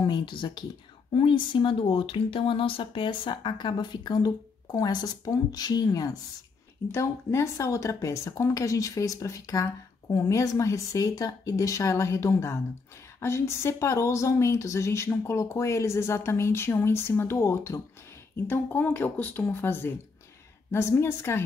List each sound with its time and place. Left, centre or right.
0.0 s speech: left
6.9 s speech: left
18.3 s speech: left